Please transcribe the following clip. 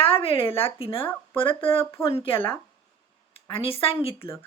त्यावेळेला तिनं परत फोन केला आणि सांगितलं.